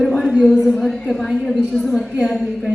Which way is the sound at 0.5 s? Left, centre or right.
Centre.